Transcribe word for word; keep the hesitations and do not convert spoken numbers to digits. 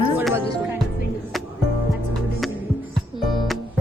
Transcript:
What about this one? Kind of window. That's wooden windows.